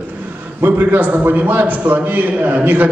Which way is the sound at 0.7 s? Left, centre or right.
Right.